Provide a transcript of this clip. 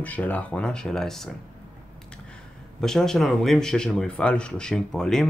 שאלה אחרונה, שאלה 20. בשאלה שלנו אומרים שיש לנו במפעל 30 פועלים.